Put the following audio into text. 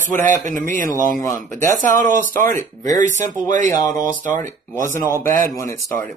That's what happened to me in the long run. But that's how it all started. Very simple way how it all started. Wasn't all bad when it started.